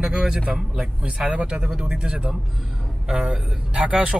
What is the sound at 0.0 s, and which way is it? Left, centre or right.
Speech, centre.